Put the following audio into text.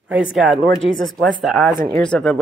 Praise God. Lord Jesus, bless the eyes and ears of the